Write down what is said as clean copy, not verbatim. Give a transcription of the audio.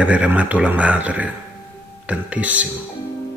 Aver amato la madre tantissimo.